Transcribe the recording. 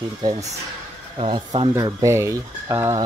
Intense Thunder Bay.